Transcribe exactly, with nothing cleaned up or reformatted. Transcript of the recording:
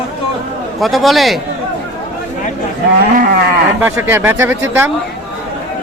কত বলে? ষাট বাষট্টি। আর বেচা বেচির দাম?